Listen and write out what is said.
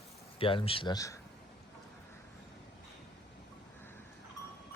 Gelmişler.